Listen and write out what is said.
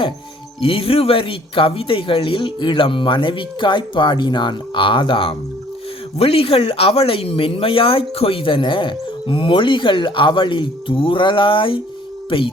இருவரி கவிதைகளில் இளம் மனைவிக்காய் பாடினான் ஆதாம். விழிகள் அவளை மென்மையாய்க் கொய்தன, மொழிகள் அவளில் தூறலாய்.